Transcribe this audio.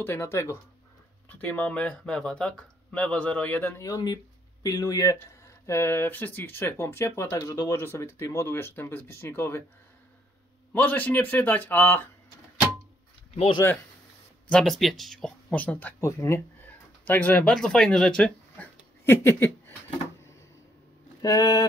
Tutaj na tego. Tutaj mamy Mewa, tak? Mewa 01 i on mi pilnuje wszystkich trzech pomp ciepła, także dołożę sobie tutaj moduł jeszcze ten bezpiecznikowy. Może się nie przydać, a może zabezpieczyć. O, można tak powiem, nie? Także bardzo fajne rzeczy.